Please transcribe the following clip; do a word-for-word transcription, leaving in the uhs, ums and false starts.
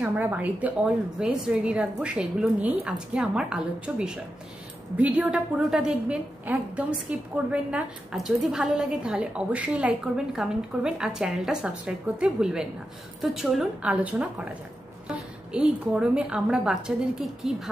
আমরা বাড়িতে always ready রাখবো, সেগুলো নিয়েই আজকে আমার আলোচ্য বিষয়। ভিডিওটা পুরোটা দেখবেন, একদম স্কিপ করবেন না। আর যদি ভালো লাগে তাহলে অবশ্যই লাইক করবেন, কমেন্ট করবেন আর চ্যানেলটা সাবস্ক্রাইব করতে ভুলবেন না। তো চলুন আলোচনা করা যাক। এই গরমে আমরা বাচ্চাদেরকে কি